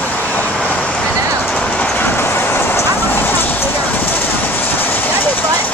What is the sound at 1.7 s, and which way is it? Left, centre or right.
Train, left.